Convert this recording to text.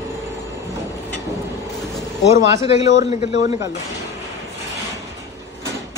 और वहां से देख लो, और निकल लो, और निकाल लो।